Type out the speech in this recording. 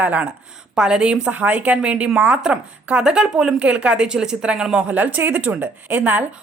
പലരെയും സഹായിക്കാൻ വേണ്ടി മാത്രം കഥകൾ പോലും കേൾക്കാതെ ചില ചിത്രങ്ങൾ മോഹൻലാൽ ചെയ്തിട്ടുണ്ട്. എന്നാൽ